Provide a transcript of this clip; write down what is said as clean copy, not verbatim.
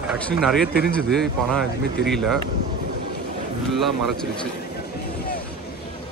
Actually நிறைய தெரிஞ்சுது இப்போ, ஆனால் எதுவுமே தெரியல, ஃபுல்லாக மறைச்சிருச்சு.